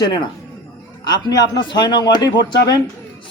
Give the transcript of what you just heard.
চেনে না। আপনি আপনার 6 নং ওয়ার্ডেই ভোট চাবেন।